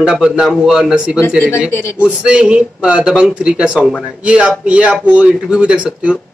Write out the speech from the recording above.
बदनाम हुआ नसीबन तेरे लिए, उससे ही दबंग 3 का सॉन्ग बना है। ये आप वो इंटरव्यू भी देख सकते हो।